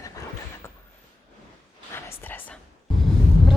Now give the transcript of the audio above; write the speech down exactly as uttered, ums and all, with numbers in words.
Na годиннику. Mamy stresa.